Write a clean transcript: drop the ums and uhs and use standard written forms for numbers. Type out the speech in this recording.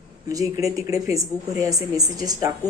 म्हणजे इकडे तिकडे फेसबुकवर हे असे मेसेजेस टाकू.